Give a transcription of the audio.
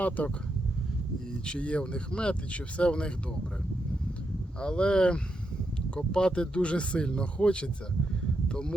Маток, і чи є в них мед, і чи все в них добре. Але копати дуже сильно хочеться, тому.